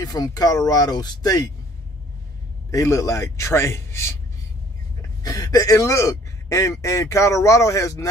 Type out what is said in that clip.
From Colorado State, they look like trash. And look, and Colorado has